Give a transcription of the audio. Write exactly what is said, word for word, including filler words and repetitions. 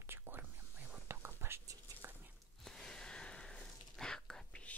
Кормим мы его только паштетиками. Мягкая пища.